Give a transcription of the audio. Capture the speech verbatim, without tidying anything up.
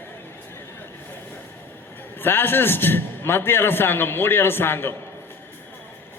Fascist மத்திய அரசாங்கம், மோடி அரசாங்கம்.